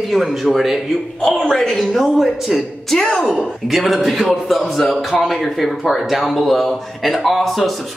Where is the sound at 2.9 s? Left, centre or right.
Centre.